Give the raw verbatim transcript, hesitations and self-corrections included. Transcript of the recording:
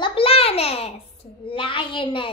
Lioness, lioness.